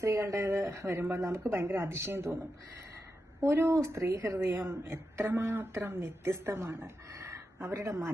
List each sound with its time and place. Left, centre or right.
0.0 s a woman's voice: right
3.4 s a woman's voice: right